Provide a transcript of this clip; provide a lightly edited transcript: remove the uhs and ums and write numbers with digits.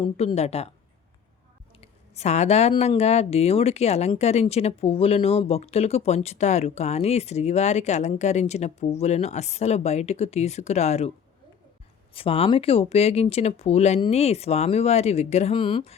ఉంటుందట. సాధారణంగా దేవుడికి అలంకరించిన పువ్వులను భక్తులకు పంచుతారు. కానీ శ్రీవారికి అలంకరించిన పువ్వులను అస్సలు బయటకు తీసుకురారు. స్వామికి ఉపయోగించిన పూలన్నీ స్వామివారి విగ్రహం.